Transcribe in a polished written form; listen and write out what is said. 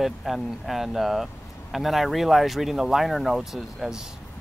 And then I realized reading the liner notes as